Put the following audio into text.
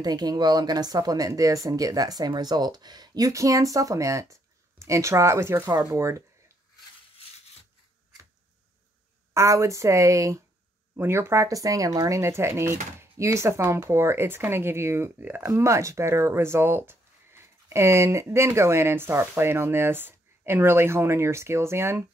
Thinking, well, I'm going to supplement this and get that same result. You can supplement and try it with your cardboard. I would say when you're practicing and learning the technique, use the Foamcore. It's going to give you a much better result. And then go in and start playing on this and really honing your skills in.